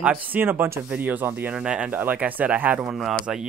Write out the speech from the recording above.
I've seen a bunch of videos on the internet, and like I said, I had one when I was a